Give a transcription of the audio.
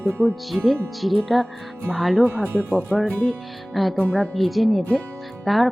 দেবো জিরে। জিরেটা ভালোভাবে প্রপারলি তোমরা ভেজে নেবে। তার।